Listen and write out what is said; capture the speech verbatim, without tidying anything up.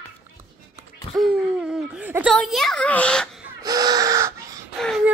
Mm, so yeah.